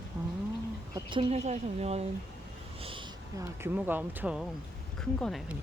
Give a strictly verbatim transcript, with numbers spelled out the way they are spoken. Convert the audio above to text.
아, 같은 회사에서 운영하는, 야, 규모가 엄청 큰 거네. 그러니까.